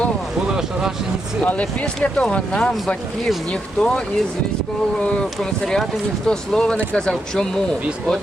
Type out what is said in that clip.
Були ошарашені цим. Але після того нам, батьків, ніхто із військового комісаріату ніхто слова не казав. Чому? От.